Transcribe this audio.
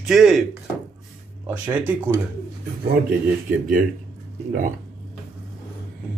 Deștept. Așa e, ticule? Foarte deștept ești, da.